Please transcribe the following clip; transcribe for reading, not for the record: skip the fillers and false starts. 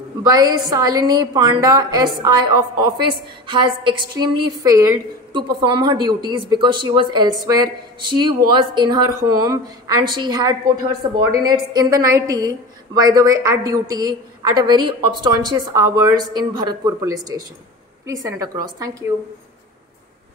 By Salini Panda, SI of office, has extremely failed to perform her duties because she was elsewhere. She was in her home and she had put her subordinates in the nightie, by the way, at duty at a very obstreperous hours in Bharatpur police station. Please send it across. Thank you.